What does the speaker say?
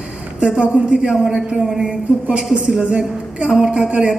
তাই তখন থেকে আমার একটা মানে খুব কষ্ট ছিল যে আমার কাকার।